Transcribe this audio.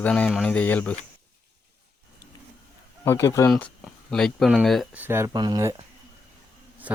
தானே மனித இயல்பு. Okay friends, like பண்ணுங்கள், ஷேர் பண்ணுங்கள்.